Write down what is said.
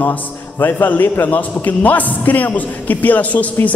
Nós, vai valer para nós, porque nós cremos que pelas suas pisaduras.